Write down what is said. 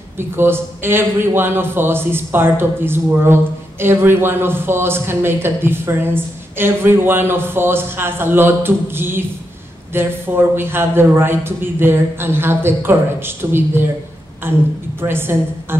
Because every one of us is part of this world. Every one of us can make a difference. Every one of us has a lot to give. Therefore, we have the right to be there and have the courage to be there and be present and